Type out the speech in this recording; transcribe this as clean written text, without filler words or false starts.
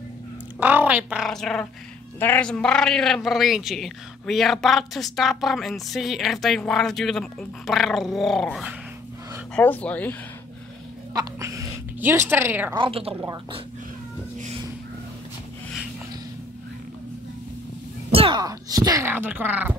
Alright, Bowser. There's Mario and Luigi. We are about to stop them and see if they want to do the battle war. Hopefully. You stay here, I'll do the work. Stay on the ground.